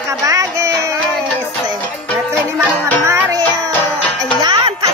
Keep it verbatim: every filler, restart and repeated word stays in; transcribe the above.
Kabagis. Ito ni Manong Mario. Ayan.